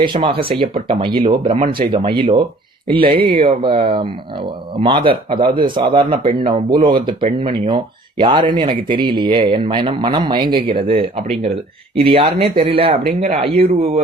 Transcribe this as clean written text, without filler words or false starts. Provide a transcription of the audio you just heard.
விசேஷமாக செய்யப்பட்ட மயிலோ, பிரம்மன் செய்த மயிலோ, இல்லை மாதர் அதாவது சாதாரண பெண் பூலோகத்து பெண்மணியோ யாருன்னு எனக்கு தெரியலையே, என் மனம் மயங்குகிறது அப்படிங்கிறது. இது யாருன்னே தெரியல அப்படிங்கிற ஐயர்.